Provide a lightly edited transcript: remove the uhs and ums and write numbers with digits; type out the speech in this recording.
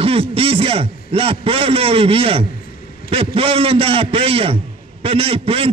Justicia la pueblo vivía, pe pueblo ndahapéia, pe naipuente.